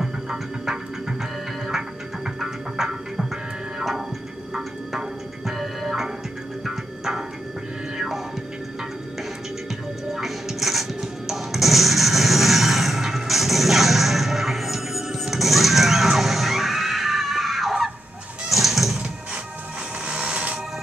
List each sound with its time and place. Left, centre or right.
2.4 s music: centre
4.9 s music: centre
10.1 s music: centre
20.1 s music: centre